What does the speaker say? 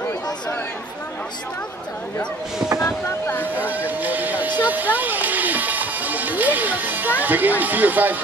Als een vlam starten. Maar papa, ik zat wel in hier nog staan. 3, 4, 5.